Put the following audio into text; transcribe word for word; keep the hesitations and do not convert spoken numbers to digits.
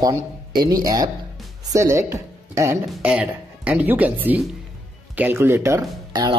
On any app, select and add, and you can see calculator add.